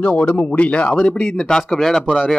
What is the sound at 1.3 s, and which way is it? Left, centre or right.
Speech, centre.